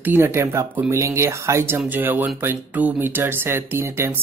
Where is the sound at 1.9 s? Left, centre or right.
Right.